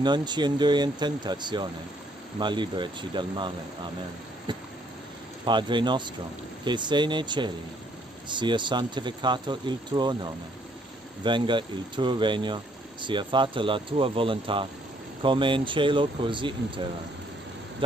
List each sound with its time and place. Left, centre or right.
0.0 s speech: centre
4.5 s a sound: centre
5.4 s speech: centre